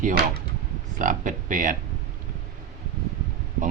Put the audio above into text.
ที่ออก388